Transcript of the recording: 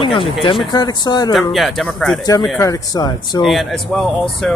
On the Democratic side? Or yeah, Democratic. The Democratic side. So, and as well also.